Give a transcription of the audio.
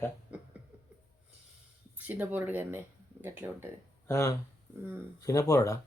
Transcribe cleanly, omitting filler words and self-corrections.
చిన్న పోరడు కానీ గట్లే ఉంటుంది. చిన్న పోరడా?